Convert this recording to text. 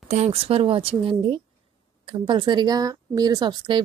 Thanks for watching అండి. కంపల్సరీగా మీరు సబ్స్క్రైబ్.